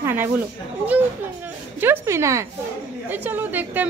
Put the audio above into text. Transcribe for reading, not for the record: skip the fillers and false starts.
खाना है बोलो? जूस पीना है। तो चलो देखते हैं।